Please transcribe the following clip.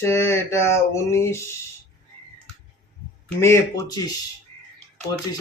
এটা 19 মে 25।